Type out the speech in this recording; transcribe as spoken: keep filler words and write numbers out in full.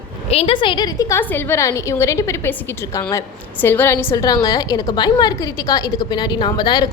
இந்த சைடு ரித்திகா, செல்வராணி இவங்க ரெண்டு பேரும் பேசிக்கிட்டு இருக்காங்க. செல்வராணி சொல்கிறாங்க, எனக்கு பயமாக இருக்குது ரித்திகா, இதுக்கு பின்னாடி நாம தான் இருக்கோம்.